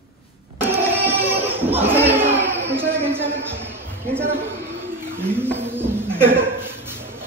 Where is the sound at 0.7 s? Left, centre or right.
Centre.